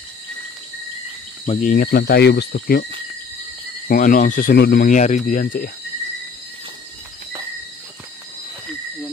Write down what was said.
Mag-iingat lang tayo, Boss Tokyo, kung ano ang susunod na mangyari diyan sa.